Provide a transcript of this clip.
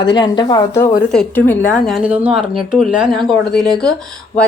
അതിൽ എന്റെ ഭാഗത്ത് ഒരു തെറ്റുമില്ല. ഞാനിതൊന്നും അറിഞ്ഞിട്ടുമില്ല. ഞാൻ കോടതിയിലേക്ക്.